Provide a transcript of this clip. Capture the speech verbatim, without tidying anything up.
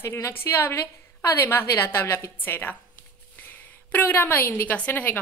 Acero inoxidable, además de la tabla pizzera. Programa de indicaciones de